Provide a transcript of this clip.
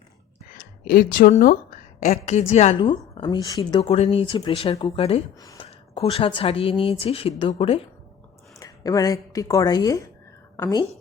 এর জন্য 1 কেজি আলু আমি সিদ্ধ করে নিয়েছি প্রেশার কুকারে, খোসা ছাড়িয়ে নিয়েছি সিদ্ধ করে। এবার একটি কড়াইয়ে আমি